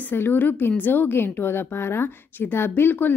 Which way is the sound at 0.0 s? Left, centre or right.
Left.